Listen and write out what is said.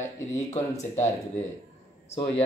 இது ஈக்குவலன்ட் செட்டாக இருக்குது. ஸோ.